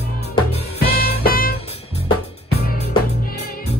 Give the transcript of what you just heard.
(no speech)